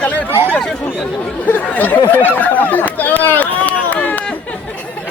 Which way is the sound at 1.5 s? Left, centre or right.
Left.